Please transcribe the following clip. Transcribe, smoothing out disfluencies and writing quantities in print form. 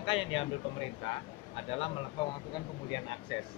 Langkah yang diambil pemerintah adalah melakukan pemulihan akses.